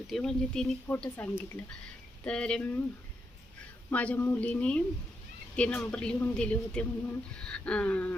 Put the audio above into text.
होती, म्हणजे तिने खोटं सांगितलं. तर माझ्या मुलीने ते नंबर लिहून दिले होते म्हणून.